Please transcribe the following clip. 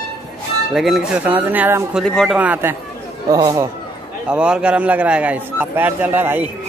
लेकिन किसी को समझ नहीं आ रहा, हम खुद ही फोटो बनाते हैं। ओहो हो, अब और गर्म लग रहा है गाइस। अब पैर चल रहा है भाई।